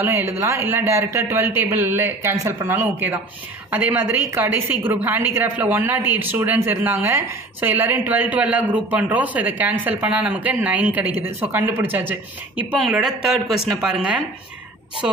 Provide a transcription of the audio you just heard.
எழுதலாம், இல்லை டேரெக்டாக 12 டேபிளில் கேன்சல் பண்ணாலும் ஓகே தான். அதே மாதிரி கடைசி குரூப் ஹேண்டிகிராஃப்டில் 108 ஸ்டூடெண்ட்ஸ் இருந்தாங்க. ஸோ எல்லாரையும் 12 12ஆக குரூப் பண்ணுறோம். ஸோ இதை கேன்சல் பண்ணால் நமக்கு 9 கிடைக்குது. ஸோ கண்டுபிடிச்சாச்சு. இப்போ உங்களோட தேர்ட் கொஸ்டினை பாருங்கள். ஸோ